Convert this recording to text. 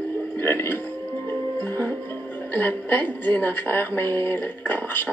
Mélanie? La tête dit une affaire, mais le corps change.